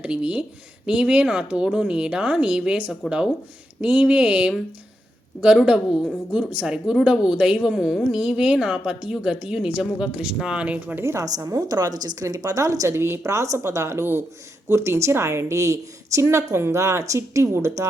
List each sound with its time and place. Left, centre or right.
0.0 s speech: centre
5.6 s speech: centre
6.5 s speech: right
6.8 s speech: centre
11.0 s a woman's voice: right
11.3 s a woman's voice: right
12.9 s a woman's voice: right
13.2 s speech: right
13.9 s speech: right
14.7 s a woman's voice: right